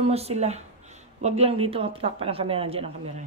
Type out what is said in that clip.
Mo sila. Wag lang dito, mapatakpan ang kamera. Diyan ang kamera.